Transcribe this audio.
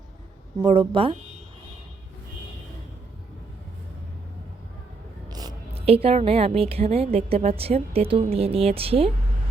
মোরব্বা। এই কারণে আমি এখানে দেখতে পাচ্ছেন তেঁতুল নিয়ে নিয়েছি।